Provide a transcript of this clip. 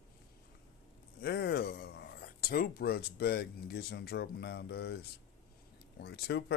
Yeah, toothbrush bag can get you in trouble nowadays. Like Tupac.